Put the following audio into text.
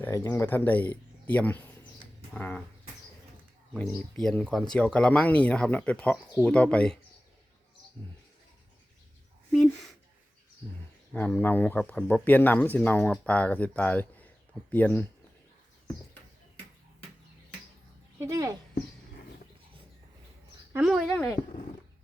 แต่ยังบ่ทันได้เตรียม มื้อนี้เปลี่ยนก่อนสิเอากะละมังนี่นะครับเนาะไปเพาะคู่ต่อไป มิน น้ำเน่าครับ คันบ่เปลี่ยนน้ำมันสิเน่าครับ ปลาก็สิตาย ต้องเปลี่ยน เฮ็ดจั่งใด หาหมูเฮ็ดจั่งใด